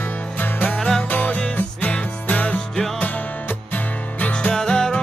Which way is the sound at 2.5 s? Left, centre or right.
Centre.